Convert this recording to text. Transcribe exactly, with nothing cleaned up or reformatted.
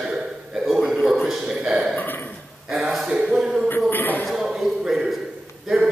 At Open Door Christian Academy. And I said, what in the world do I tell eighth graders? They're